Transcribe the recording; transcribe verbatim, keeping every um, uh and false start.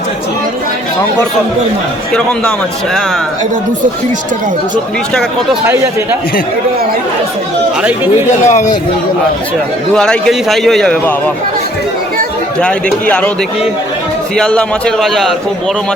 শঙ্কর কত- কিরকম দাম আছে? হ্যাঁ, এটা দুশো তিরিশ টাকা। দুশো তিরিশ টাকা। কত সাইজ আছে এটা? এটা আড়াই কিলো। আড়াই কেজি হবে। আচ্ছা, দু আড়াই কেজি সাইজ হয়ে যাবে। বাবা, যাই দেখি আরও দেখি। শিয়ালদা মাছের বাজার, খুব বড় মাছ।